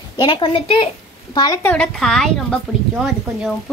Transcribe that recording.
எனக்கு வந்துட்டு பழத்தை விட காய் ரொம்ப பிடிக்கும். அது கொஞ்சம்.